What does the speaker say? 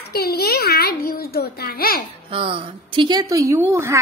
के लिए had used होता है। हाँ ठीक है, तो यू.